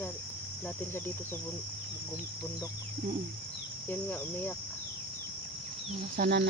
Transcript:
Natin siya dito sa bundok. Yun nga, umiyak. Sana.